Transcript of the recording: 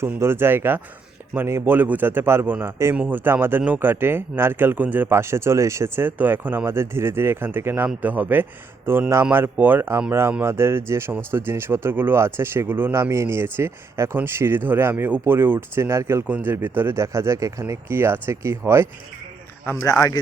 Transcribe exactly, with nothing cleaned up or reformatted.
সুন্দর জায়গা, মানে বলে বোঝাতে পারবো না। এই মুহূর্তে আমাদের নৌকাটি নারকেল কুঞ্জের পাশে চলে এসেছে। তো এখন আমাদের ধীরে ধীরে এখান থেকে নামতে হবে। তো নামার পর আমরা আমাদের যে সমস্ত জিনিসপত্রগুলো আছে সেগুলো নামিয়ে নিয়েছি। এখন সিঁড়ি ধরে আমি উপরে উঠছি নারকেল কুঞ্জের ভিতরে। দেখা যাক এখানে কি আছে কি হয়। আমরা আগে।